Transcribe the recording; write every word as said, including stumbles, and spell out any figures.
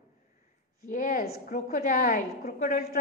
Yes, crocodile. Crocodile.